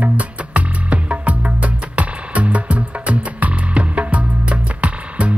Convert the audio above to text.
(no speech)